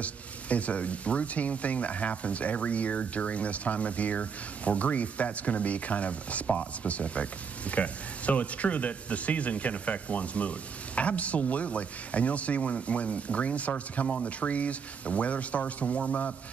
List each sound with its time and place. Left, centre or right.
0.0 s speech: left